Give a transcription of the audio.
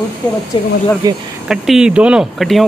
के बच्चे को मतलब कि कट्टी दोनों कट्टियों।